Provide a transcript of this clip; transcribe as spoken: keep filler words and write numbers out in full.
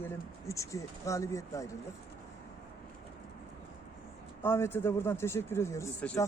Diyelim üç iki galibiyetle ayrıldık. Ahmet'e de buradan teşekkür ediyoruz. Biz teşekkür